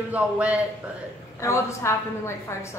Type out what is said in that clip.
It was all wet, but it all just happened in like 5 seconds.